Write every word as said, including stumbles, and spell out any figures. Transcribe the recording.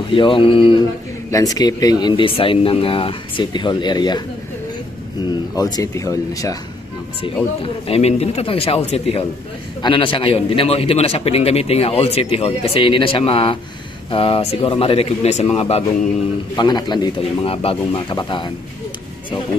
Yung landscaping and design ng uh, City Hall area. Mm, old City Hall na siya. No, kasi old na. I mean, hindi na talaga siya old City Hall. Ano na siya ngayon? Hindi na mo, hindi mo na siya pwedeng gamitin nga old City Hall kasi hindi na siya ma uh, siguro ma-recognize sa mga bagong panganak lang dito, yung mga bagong mga kabataan. So kung